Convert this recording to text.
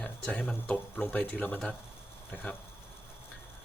จะให้มันตบลงไปทีละบรรทัดนะครับ